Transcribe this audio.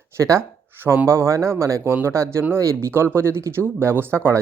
সেটা সম্ভব হয় না, মানে গন্ধটার জন্য এর বিকল্প যদি কিছু ব্যবস্থা করা।